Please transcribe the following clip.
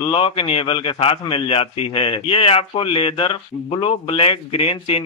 Lock enable के साथ मिल जाती है। ये आपको leather, blue, black, green तीन।